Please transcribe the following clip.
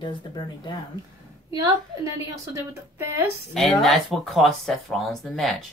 Does the burning down. Yep, and then he also did with the fist. And that's what cost Seth Rollins the match.